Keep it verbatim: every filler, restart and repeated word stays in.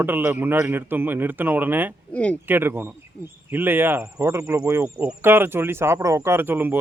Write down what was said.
ஹோட்டலில் முன்னாடி நிறுத்தும் நிறுத்தின உடனே ம். கேட்டிருக்கணும் இல்லையா? ஹோட்டலுக்குள்ளே போய் உக்- உட்கார சொல்லி, சாப்பிட உட்கார சொல்லும்.